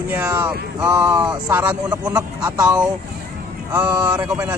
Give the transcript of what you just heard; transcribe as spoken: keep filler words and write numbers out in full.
Punya uh, saran unek-unek atau uh, rekomendasi.